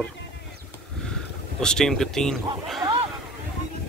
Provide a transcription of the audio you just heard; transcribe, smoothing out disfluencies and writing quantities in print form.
उस टीम के 3 गोल।